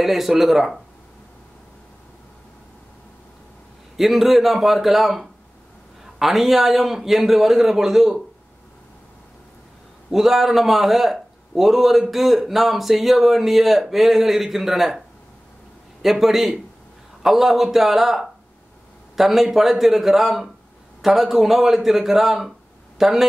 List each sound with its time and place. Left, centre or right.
0.0 s a man's voice: centre
3.9 s a man's voice: centre
10.1 s a man's voice: centre
16.0 s a man's voice: centre